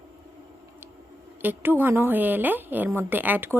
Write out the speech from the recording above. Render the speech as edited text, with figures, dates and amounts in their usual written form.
একটু ঘন হয়ে এলে এর মধ্যে অ্যাড করে